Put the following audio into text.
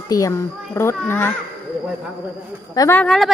เตรียมรถนะคะ ไปไหว้พระแล้วไป